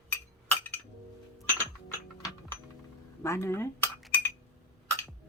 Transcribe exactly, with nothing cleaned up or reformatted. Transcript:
마늘.